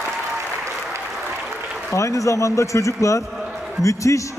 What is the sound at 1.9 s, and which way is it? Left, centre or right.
A man's voice, left.